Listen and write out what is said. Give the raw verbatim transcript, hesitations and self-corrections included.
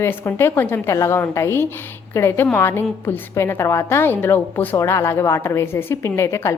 వేసుకుంటే కొంచెం తెల్లగా ఉంటాయి. ఇక్కడైతే మార్నింగ్ పులిసిపోయిన తర్వాత ఇందులో ఉప్పు, సోడా అలాగే వాటర్ వేసేసి పిండి అయితే కలిపి.